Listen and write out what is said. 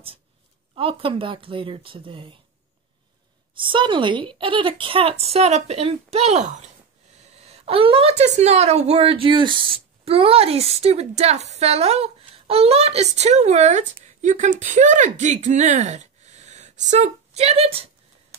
I'll come back later today. Suddenly, Etta the cat sat up and bellowed. A lot is not a word, you bloody stupid daft fellow. A lot is two words, you computer geek nerd. So get it.